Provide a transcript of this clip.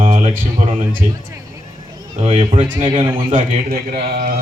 లక్ష్మీపురం నుంచి. సో ఎప్పుడు వచ్చినా కానీ ముందు ఆ గేట్ దగ్గర.